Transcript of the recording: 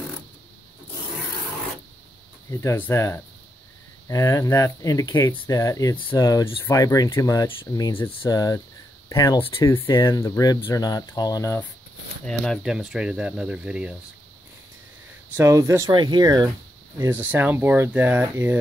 It does that. And that indicates that it's just vibrating too much. It means it's panel's too thin, the ribs are not tall enough, and I've demonstrated that in other videos. So this right here is a soundboard that